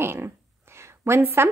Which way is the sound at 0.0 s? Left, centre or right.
Right.